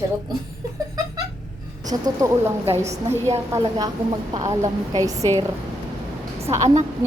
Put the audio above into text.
Charot. Sa totoo lang guys, nahiya talaga ako magpaalam kay sir. Sa anak niya.